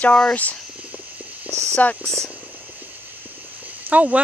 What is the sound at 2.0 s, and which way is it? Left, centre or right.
Speech, centre.